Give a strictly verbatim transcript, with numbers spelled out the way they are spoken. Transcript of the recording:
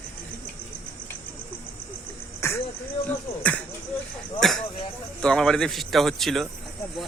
তো আমার বাড়িতে ফিস্টটা হচ্ছিল।